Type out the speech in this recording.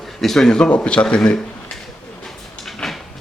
І сьогодні знову опечатаний.